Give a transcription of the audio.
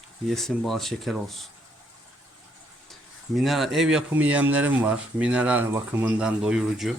Yesin bal şeker olsun. Mineral ev yapımı yemlerim var. Mineral bakımından doyurucu.